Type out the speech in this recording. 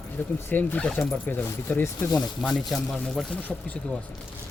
এরকম সেম দুইটা চেম্বার পেয়ে যাবেন। ভিতরে স্পেস অনেক, মানি chamber, mobile chamber সব কিছু দেওয়া আছে।